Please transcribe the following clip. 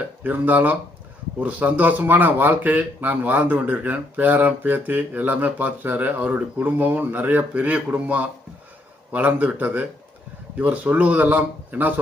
இருந்தாலும் ஒரு சந்தோஷமான வாழ்க்கையை நான் வாழ்ந்து கொண்டிருக்கேன். பேரன் பேத்தி எல்லாமே பார்த்துட்டாரு. அவருடைய குடும்பமும் நிறைய பெரிய குடும்பம் வளர்ந்து விட்டது. இவர் சொல்லுவதெல்லாம் என்ன.